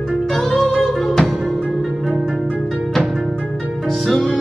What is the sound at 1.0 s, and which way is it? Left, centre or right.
Music, centre.